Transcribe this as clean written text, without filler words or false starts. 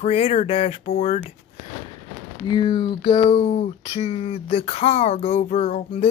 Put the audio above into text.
Creator dashboard, you go to the cog over on